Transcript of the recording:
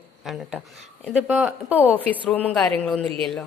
ആണ് കേട്ടോ. ഇതിപ്പോൾ ഓഫീസ് റൂമും കാര്യങ്ങളൊന്നും ഇല്ലല്ലോ.